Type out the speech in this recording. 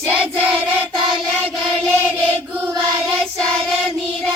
ശജര തലകളെ രഘുവര ശരനിര.